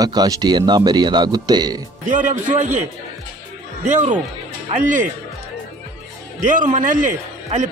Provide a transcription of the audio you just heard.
ಪರಾಕಾಷ್ಠೆಯನ್ನ ಮೆರೆಯಲಾಗುತ್ತೆ. ದೇವರು ಎಬ್ಬಿಸುವಾಗಿ ದೇವರು ಅಲ್ಲಿ ದೇವ್ರ ಮನೆಯಲ್ಲಿ ಅಲ್ಲಿ.